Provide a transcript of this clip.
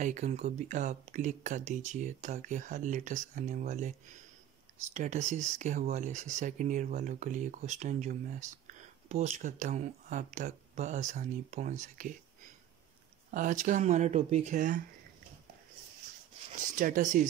Icon को भी आप क्लिक कर दीजिए ताकि हर लेटेस्ट आने वाले स्टेटसिस के हवाले से सेकंड ईयर वालों के लिए क्वेश्चन जो मैं पोस्ट करता हूँ आप तक बआसानी पहुँच सके। आज का हमारा टॉपिक है स्टेटसिस।